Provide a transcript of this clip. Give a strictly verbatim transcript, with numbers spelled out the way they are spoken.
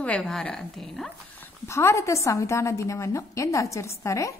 ವ್ಯವಹಾರ ಅಧ್ಯಯನ. ಭಾರತ ಸಂವಿಧಾನ ದಿನವನ್ನು ಎಂದು ಆಚರಿಸ್ತಾರೆ?